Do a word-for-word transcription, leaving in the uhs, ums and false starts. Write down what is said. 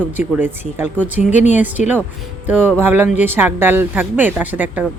সবজি করেছি। কালকেও ঝিঙ্গে নিয়ে এসেছিলো, তো ভাবলাম যে শাক ডাল থাকবে, তার সাথে একটা।